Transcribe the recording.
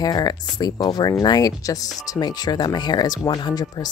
Hair sleep overnight just to make sure that my hair is 100%